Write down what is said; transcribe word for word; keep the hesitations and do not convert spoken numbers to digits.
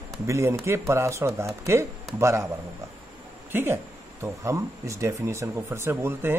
विलयन के परासरण दाब के बराबर होगा। ठीक है, तो हम इस डेफिनेशन को फिर से बोलते हैं।